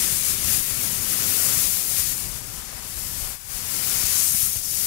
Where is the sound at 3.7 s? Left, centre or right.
Left.